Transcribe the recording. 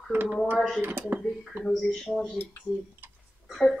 Que moi, j'ai trouvé que nos échanges étaient très